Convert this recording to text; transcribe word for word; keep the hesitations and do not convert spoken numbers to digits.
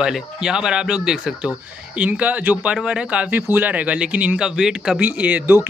वाले यहाँ पर आप लोग देख सकते हो, इनका जो परवर है काफ़ी फूला रहेगा, लेकिन इनका वेट कभी दो।